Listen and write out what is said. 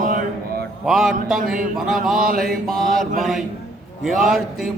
வாட்டமில் வனமாலை மார்பனை யாழ்த்தி.